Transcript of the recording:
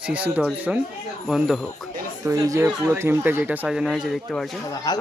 শিশু ধর্ষণ বন্ধ হোক। তো এই যে পুরো থিমটা যেটা সাজানো হয়েছে দেখতে পাচ্ছ।